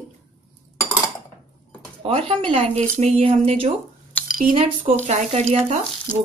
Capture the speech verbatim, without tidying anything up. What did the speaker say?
और हम मिलाएंगे इसमें ये हमने जो पीनट्स को फ्राई कर लिया था वो।